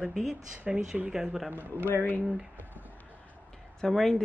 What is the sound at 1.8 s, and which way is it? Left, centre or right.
Speech, left.